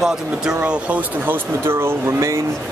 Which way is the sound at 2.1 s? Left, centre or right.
Right.